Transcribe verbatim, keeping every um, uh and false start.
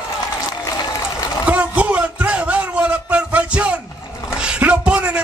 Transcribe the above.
Conjugan tres verbos a la perfección. Lo ponen en